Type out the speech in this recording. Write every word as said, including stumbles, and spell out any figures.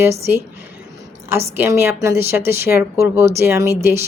আছি। আজকে আমি আপনাদের সাথে শেয়ার করব যে আমি দেশি।